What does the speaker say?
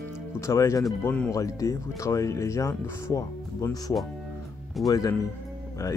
Vous travaillez les gens de bonne moralité, vous travaillez les gens de foi, de bonne foi. Vous voyez les amis. Voilà.